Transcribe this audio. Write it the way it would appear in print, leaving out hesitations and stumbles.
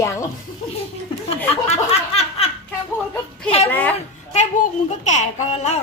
ยง แค่พูดก็ผิดแล้ว แค่พูดมึงก็แก่เกินแล้ว